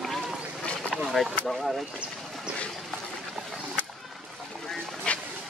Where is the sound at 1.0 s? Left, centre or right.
Centre.